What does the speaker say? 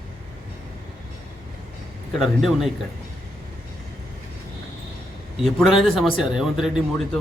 ఇక్కడ రెండే ఉన్నాయి. ఇక్కడ ఎప్పుడనైతే సమస్య రేవంత్ రెడ్డి మోడీతో.